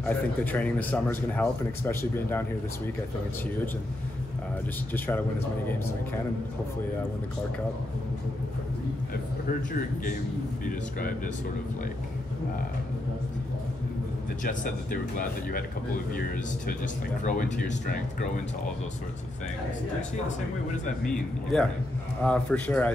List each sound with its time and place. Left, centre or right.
0.0 s a man's voice: centre
4.9 s a man's voice: centre
10.6 s speech: left
14.4 s speech: left
17.2 s speech: left
21.0 s a man's voice: centre